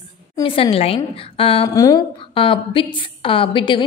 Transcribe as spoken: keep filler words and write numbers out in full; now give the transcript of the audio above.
Transmission line uh, move uh, bits uh, between.